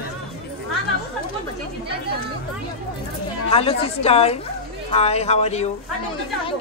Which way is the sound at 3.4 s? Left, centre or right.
Left.